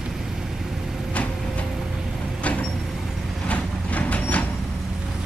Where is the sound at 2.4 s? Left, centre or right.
Left.